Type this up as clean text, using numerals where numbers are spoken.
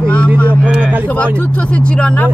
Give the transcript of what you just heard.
Video con la California. Soprattutto se giro a Napoli.